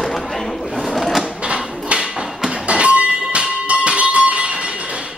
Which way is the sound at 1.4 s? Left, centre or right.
Right.